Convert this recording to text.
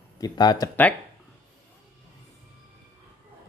Kita cetek.